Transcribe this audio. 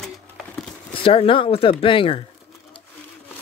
Starting out with a banger.